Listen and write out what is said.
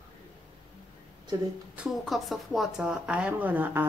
To the 2 cups of water, I am gonna